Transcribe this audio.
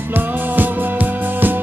Flower.